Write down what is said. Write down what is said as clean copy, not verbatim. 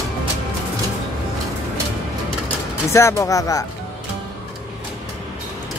Bisa apa kakak?